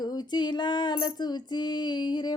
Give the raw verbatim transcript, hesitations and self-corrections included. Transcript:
चुची लाल चुची हिरवा.